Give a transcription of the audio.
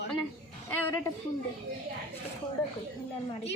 মানে ওর একটা ফুল দে, ফুলটা কই? ফুল আর মারি।